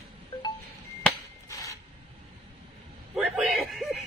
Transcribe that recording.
Pwi pwi.